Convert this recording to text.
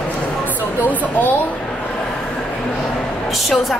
So those all shows up.